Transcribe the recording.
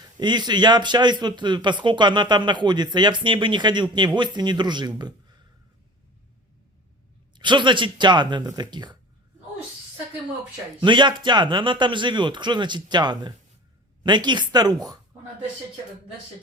И всё, я общаюсь вот, поскольку она там находится. Я бы с ней бы не ходил к ней в гости, не дружил бы. Что значит тяне на таких? Ну, з такими общайся. Ну як тяне? Она там живет. Что значит тяне? На яких старух? Вона 10, 10.